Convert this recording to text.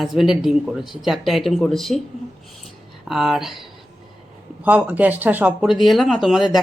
হাজব্যান্ডের ডিম করেছি, 4টে আইটেম করেছি। আর গ্যাসটা সব করে দিয়ে এলাম। আর তোমাদের।